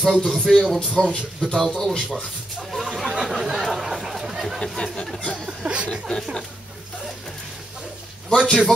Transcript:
Fotograferen, want Frans betaalt alles zwart. Wat je van